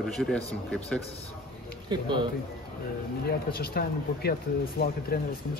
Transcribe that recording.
Ir žiūrėsim, kaip seksis. Kaip Minėjot, kad šeštadienį popiet sulaukė trenerio skambučio.